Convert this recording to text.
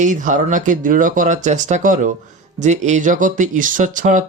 এই ধারণাকে দৃঢ় করার চেষ্টা করো যে এই জগতে ঈশ্বর ছাড়া।